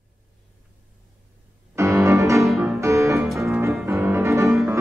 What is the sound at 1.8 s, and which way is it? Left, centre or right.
Music, right.